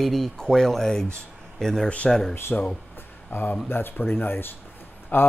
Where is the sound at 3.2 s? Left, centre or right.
Left.